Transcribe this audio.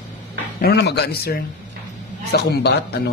Ano na maga ni sir? Sa kumbat, ano?